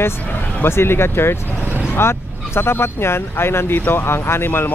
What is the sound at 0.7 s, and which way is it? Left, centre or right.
Speech, left.